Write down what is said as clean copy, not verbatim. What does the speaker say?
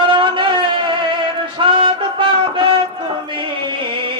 মরণের স্বাদ পাবে তুমি।